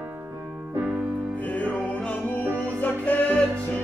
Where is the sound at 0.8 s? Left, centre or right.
Right.